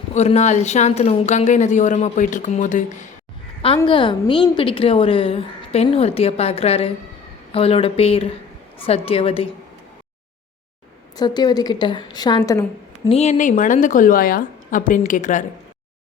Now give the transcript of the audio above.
ஒரு நாள் சாந்தனு கங்கை நதியோரமாக போயிட்டுருக்கும்போது அங்கே மீன் பிடிக்கிற ஒரு பெண் ஒருத்தியை பார்க்குறாரு. அவளோட பேர் சத்யவதி. சத்யவதி கிட்ட சாந்தனு, நீ என்னை மணந்து கொள்வாயா அப்படின்னு கேட்குறாரு.